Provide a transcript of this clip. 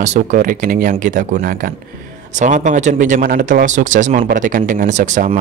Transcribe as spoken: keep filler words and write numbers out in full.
Masuk ke rekening yang kita gunakan. Selamat, pengajuan pinjaman Anda telah sukses. Mohon perhatikan dengan seksama.